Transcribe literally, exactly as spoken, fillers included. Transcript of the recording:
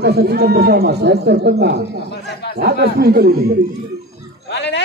Kita saksikan bersama sektor tengah. Bagas kali ini.